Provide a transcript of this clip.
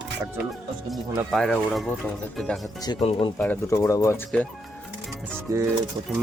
আর চলো আজকে দুখানা পায়রা ওড়াবো, তোমাদেরকে দেখাচ্ছি কোন কোন পায়রা দুটো ওড়াবো আজকে। আজকে প্রথমে।